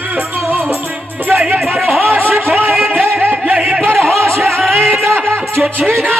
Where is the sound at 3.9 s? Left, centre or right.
Centre.